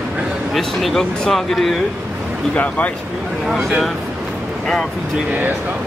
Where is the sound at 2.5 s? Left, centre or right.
Left.